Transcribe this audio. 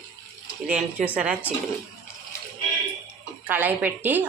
ఇదేంటి చూసారా, చికెన్ కళాయి పెట్టి.